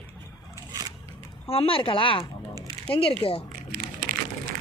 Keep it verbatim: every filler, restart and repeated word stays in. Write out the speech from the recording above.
உங்கள் அம்மா இருக்காளா? எங்கே இருக்கு?